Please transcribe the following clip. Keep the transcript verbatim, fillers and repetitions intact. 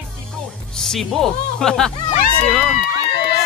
Cebu. Cebu.